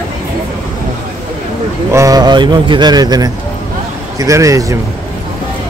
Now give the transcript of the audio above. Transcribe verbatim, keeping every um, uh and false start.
와, 이만 기다려야 되네. 기다려야지 뭐.